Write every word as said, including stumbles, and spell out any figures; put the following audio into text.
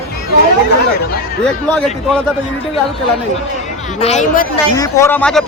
एक ब्लॉग आहे टिटवाळाचा, तर एडिटिंग चालू केला नाही. टाइमच नाही. ही पोरा माझ्या.